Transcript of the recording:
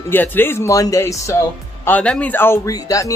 Yeah, today's Monday, so that means